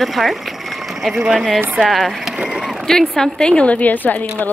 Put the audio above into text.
The park. Everyone is doing something. Olivia's riding a little